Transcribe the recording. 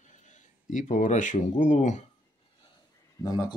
И поворачиваем голову на наклон.